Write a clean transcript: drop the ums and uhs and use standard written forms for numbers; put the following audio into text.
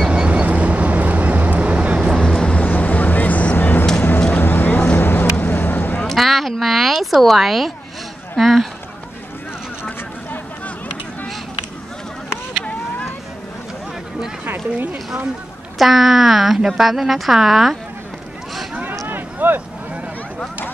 เห็นไหมสวย ถ่ายตรงนี้ให้อ้อม จ้าเดี๋ยวแป๊บนึงนะคะ